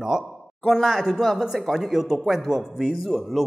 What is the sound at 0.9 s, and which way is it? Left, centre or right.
A man's voice, centre.